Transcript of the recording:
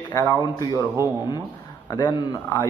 Around to your home, then I